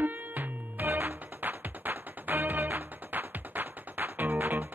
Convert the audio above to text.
(no speech)